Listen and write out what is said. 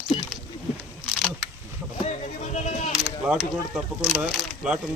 Plot కూడా తప్పకుండా plot.